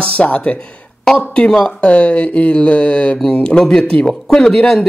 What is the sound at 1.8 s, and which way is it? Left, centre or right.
Speech, centre.